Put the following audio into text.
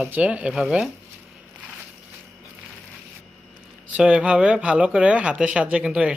এভাবে। সো এভাবে ভালো করে হাতের সাহায্যে কিন্তু।